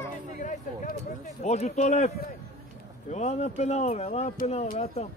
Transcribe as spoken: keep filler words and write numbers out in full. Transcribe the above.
Божо Толев! Ела на пенала, бе, ела на пенала, бе, а там.